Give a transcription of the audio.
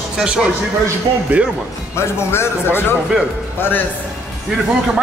Você achou? Pô, isso aí parece de bombeiro, mano. Mais de bombeiro? Não parece de bombeiro? Parece. E ele falou que é mais